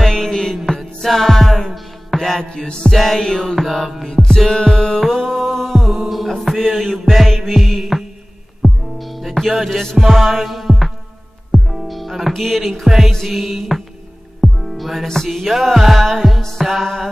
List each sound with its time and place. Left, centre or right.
0.0 s music: centre
2.5 s music: centre
2.9 s music: centre
4.1 s music: centre
9.9 s music: centre